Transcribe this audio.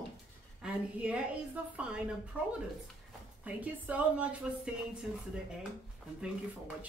And here is the final product. Thank you so much for staying tuned to the end, and thank you for watching.